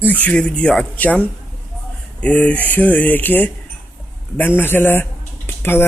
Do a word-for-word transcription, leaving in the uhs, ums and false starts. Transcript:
üç bir video atacağım. Ee, şöyle ki ben mesela para.